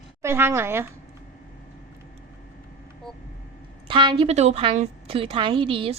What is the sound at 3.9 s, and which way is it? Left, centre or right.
A woman's voice, centre.